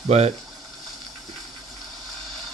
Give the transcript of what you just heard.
But.